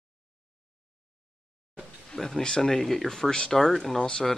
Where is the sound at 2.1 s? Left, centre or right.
Centre.